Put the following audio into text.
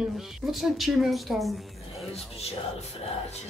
Wat zijn chimails dan? Hele speciale fruitjes.